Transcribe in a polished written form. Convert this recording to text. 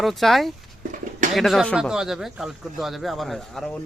চাই এটা দেওয়া সম্ভব? দেওয়া যাবে, কালেক্ট করে দেওয়া যাবে। আবার আরো।